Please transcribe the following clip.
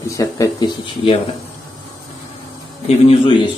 55 тысяч евро. И внизу есть.